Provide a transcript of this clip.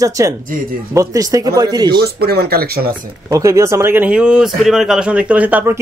চাচ্ছেন? জি জি, 32 থেকে 35। হিউজ পরিমাণ কালেকশন আছে। ওকে ভিউয়ার্স, আমরা এখানে হিউজ পরিমাণ কালেকশন দেখতে পাচ্ছি। তারপর।